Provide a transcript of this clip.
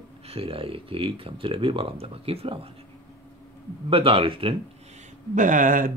خێراییەکەی کەمتر ئەبێ، بەڵام دەمەکەی فراوانە بە داڕشتن بە.